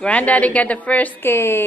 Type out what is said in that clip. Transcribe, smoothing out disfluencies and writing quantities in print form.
Granddaddy got the first cake.